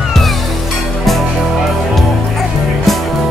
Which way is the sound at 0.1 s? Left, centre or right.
Centre.